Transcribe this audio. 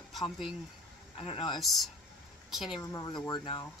Pumping. I don't know, I can't even remember the word now.